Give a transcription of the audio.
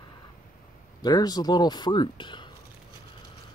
There's a little fruit.